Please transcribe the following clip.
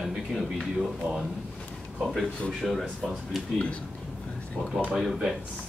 I'm making a video on corporate social responsibility for Toa Payoh Vets.